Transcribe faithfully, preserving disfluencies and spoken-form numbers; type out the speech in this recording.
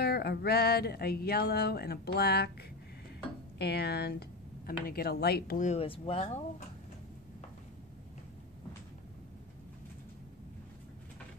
A red, a yellow, and a black, and I'm gonna get a light blue as well.